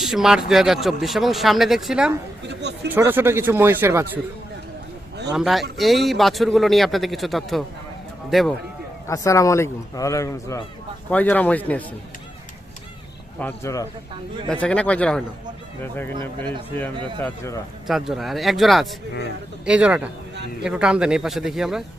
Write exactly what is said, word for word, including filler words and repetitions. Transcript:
March দুই হাজার চব্বিশ এবং সামনে দেখছিলাম ছোট ছোট কিছু মহিষের বাছুর। আমরা এই বাছুরগুলো নিয়ে আপনাদের কিছু তথ্য দেব। আসসালামু আলাইকুম। ওয়ালাইকুম আসসালাম। কয় জোড়া মহিষ নিয়ে এসেছেন? পাঁচ জোড়া। বেচা কেনা কয় জোড়া হলো? বেচা কিনে পেয়েছি আমরা চার জোড়া। চার জোড়া, আর এক জোড়া আছে। হুম। এই জোড়াটা একটু টান দেন, এই পাশে দেখি আমরা।